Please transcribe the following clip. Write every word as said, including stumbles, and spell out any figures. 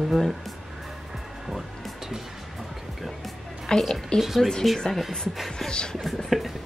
Movement. One, two. Okay, good. I it was two sure. seconds.